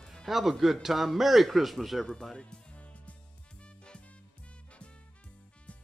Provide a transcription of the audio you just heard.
Have a good time. Merry Christmas, everybody.